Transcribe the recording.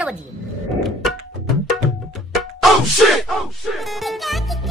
बजिए।